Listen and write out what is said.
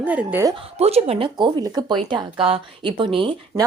இருந்து பூஜை பண்ண கோவிலுக்கு போயிட்டா அக்கா. இப்போ நீ